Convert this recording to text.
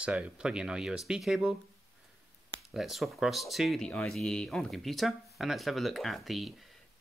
So plug in our USB cable, let's swap across to the IDE on the computer, and let's have a look at the